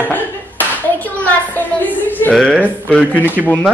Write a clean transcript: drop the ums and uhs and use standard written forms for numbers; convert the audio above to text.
Öykü, bunlar senin. Evet. Öykü'nünki bunlar.